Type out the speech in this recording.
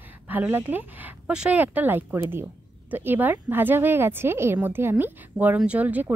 ভালো লাগলে অবশ্যই একটা লাইক করে দিও। তো এবার ভাজা হয়ে গেছে, এর মধ্যে আমি গরম জল যে